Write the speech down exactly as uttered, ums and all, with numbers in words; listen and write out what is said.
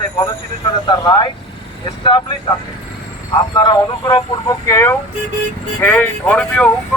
কনস্টিটিউশনে তার right establish আছে। আপনারা অনুগ্রহপূর্বক কেউ এই ধর্মীয় উগ্র।